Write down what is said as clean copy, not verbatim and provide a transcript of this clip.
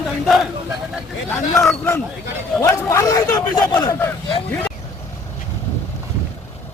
లంజా కొడుకులను. పోలీసు పాలన.